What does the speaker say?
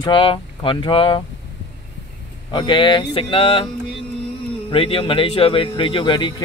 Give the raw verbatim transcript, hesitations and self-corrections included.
Control, control. Okay, signal. Radio Malaysia, radio very clear.